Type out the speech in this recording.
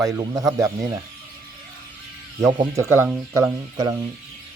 หลุมนะครับ แบบนี้นะ เดี๋ยวผมจะกำลัง